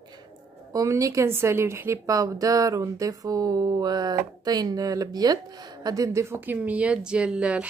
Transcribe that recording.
ومني كنساليو الحليب powder ونضيفو الطين الأبيض، غادي نضيفو كميات ديال.